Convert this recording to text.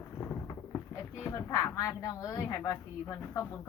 FC เพิ่นฝากมาพี่น้องเอ้ย ໃຫ້ບ່າວສີເພິ່ນຂອບບຸນ